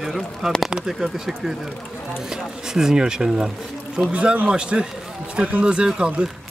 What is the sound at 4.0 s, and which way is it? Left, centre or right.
A man's voice, right.